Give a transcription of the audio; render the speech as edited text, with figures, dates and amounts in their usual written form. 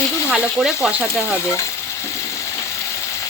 কিন্তু ভালো করে কষাতে হবে।